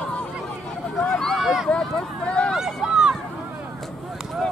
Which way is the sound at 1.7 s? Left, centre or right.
Left.